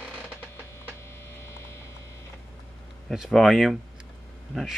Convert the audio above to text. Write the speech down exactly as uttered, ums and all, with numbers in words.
That's volume. I'm not sure.